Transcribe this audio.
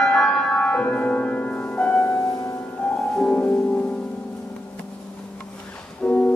(no speech)